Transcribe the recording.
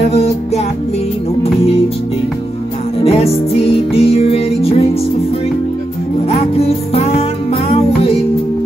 Never got me no PhD, not an STD or any drinks for free, but I could find my way.